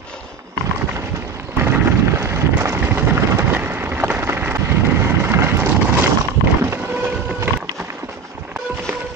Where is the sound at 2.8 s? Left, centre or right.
Right.